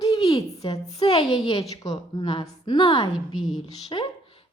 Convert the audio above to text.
Дивіться, це яєчко у нас найбільше.